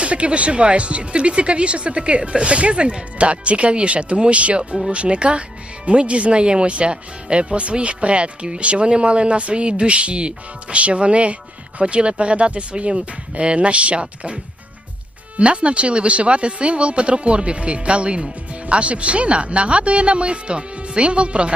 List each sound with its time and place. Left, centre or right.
0.0 s speech: right
15.4 s speech: right